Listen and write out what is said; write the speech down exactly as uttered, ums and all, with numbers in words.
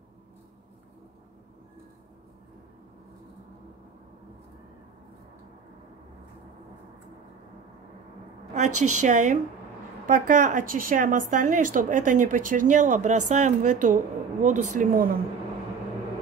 Очищаем. Пока очищаем остальные, чтобы это не почернело, бросаем в эту воду с лимоном.